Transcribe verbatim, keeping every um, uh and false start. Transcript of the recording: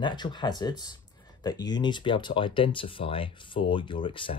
Natural hazards that you need to be able to identify for your exam.